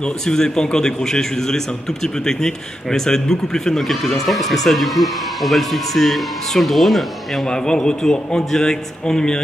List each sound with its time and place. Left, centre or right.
0.0 s a man's voice: centre
7.4 s a man's voice: centre